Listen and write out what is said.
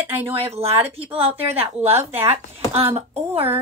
I know I have a lot of people out there that love that. Or